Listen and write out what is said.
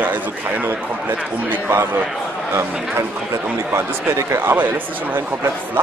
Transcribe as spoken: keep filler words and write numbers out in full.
Also keine komplett umlegbare, ähm, keinen komplett umlegbaren Displaydeckel, aber er lässt sich immerhin komplett flach.